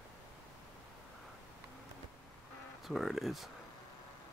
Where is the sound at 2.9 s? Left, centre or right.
Centre.